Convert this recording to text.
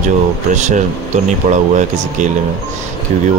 जो प्रेशर तो नहीं पड़ा हुआ है किसी केले में, क्योंकि वो।